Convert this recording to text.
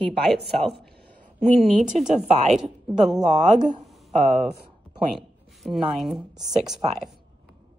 By itself, we need to divide the log of 0.965.